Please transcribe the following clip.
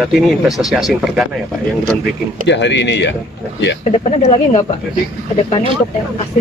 Berarti ini investasi asing perdana ya Pak, yang groundbreaking? Ya, hari ini ya. Ya. Kedepannya ada lagi nggak Pak? Kedepannya untuk asing.